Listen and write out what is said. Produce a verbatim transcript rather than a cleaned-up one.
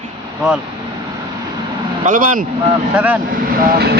বল। কালুমান। Seven.